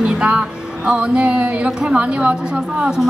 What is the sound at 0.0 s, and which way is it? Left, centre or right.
A woman's voice, centre.